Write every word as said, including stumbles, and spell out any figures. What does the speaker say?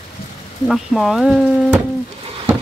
Nó mỏ.